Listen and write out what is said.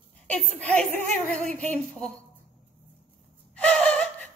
It's surprisingly really painful.